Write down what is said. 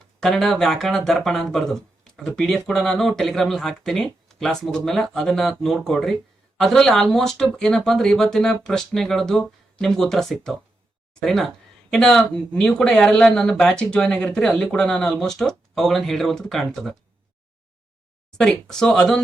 ಕನ್ನಡ ವ್ಯಾಕರಣ ದರ್ಪಣ ಅಂತ ಬರ್ತದೆ. ಅದು PDF ಕೂಡ ನಾನು ಟೆಲಿಗ್ರಾಮ್ ಅಲ್ಲಿ ಹಾಕ್ತೀನಿ ಕ್ಲಾಸ್ ಮುಗಿದ್ಮೇಲೆ, ಅದನ್ನ ನೋಡ್ಕೊಡ್ರಿ. ಅದ್ರಲ್ಲಿ ಆಲ್ಮೋಸ್ಟ್ ಏನಪ್ಪಾ ಅಂದ್ರೆ ಇವತ್ತಿನ ಪ್ರಶ್ನೆಗಳದ್ದು ನಿಮ್ಗೆ ಉತ್ತರ ಸಿಗ್ತಾವ, ಸರಿನಾ? ಇನ್ನ ನೀವು ಕೂಡ ಯಾರೆಲ್ಲ ನನ್ನ ಬ್ಯಾಚಿಗೆ ಜಾಯ್ನ್ ಆಗಿರ್ತೀರಿ, ಅಲ್ಲಿ ಕೂಡ ನಾನು ಆಲ್ಮೋಸ್ಟ್ ಅವುಗಳನ್ನ ಹೇಳಿರುವಂತದ್ದು ಕಾಣ್ತದೆ. ಸರಿ, ಸೊ ಅದೊಂದು.